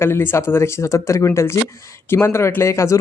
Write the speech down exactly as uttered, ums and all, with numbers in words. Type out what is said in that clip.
आलेली सात हजार एकशे सत्याहत्तर क्विंटलची. किमान दर भेटला एक हजार.